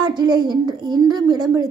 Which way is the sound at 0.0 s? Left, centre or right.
Centre.